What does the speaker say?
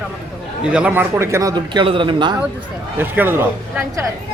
ಇದೆಲ್ಲ ಮಾಡ್ಕೊಡಕ್ಕೆ ಏನಾದ್ರು ದುಡ್ಡು ಕೇಳಿದ್ರ ನಿಮ್ಮನ್ನ? ಹೌದು ಸರ್. ಎಷ್ಟು ಕೇಳಿದ್ರು? ಲಂಚ.